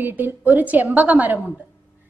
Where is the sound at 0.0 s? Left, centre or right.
Right.